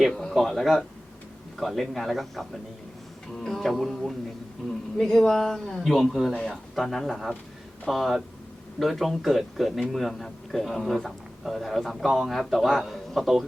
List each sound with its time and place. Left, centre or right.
0.0 s a man's voice: centre